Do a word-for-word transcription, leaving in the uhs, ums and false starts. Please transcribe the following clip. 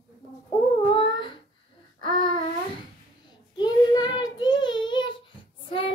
O ah günlerdir sen.